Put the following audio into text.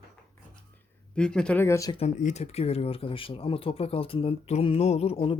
Büyük metale gerçekten iyi tepki veriyor arkadaşlar. Ama toprak altında durum ne olur onu